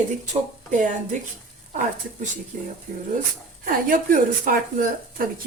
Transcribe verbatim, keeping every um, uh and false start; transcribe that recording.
Yedik, çok beğendik. Artık bu şekilde yapıyoruz. Ha, yapıyoruz farklı tabii ki.